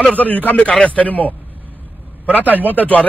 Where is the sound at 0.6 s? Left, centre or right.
Left.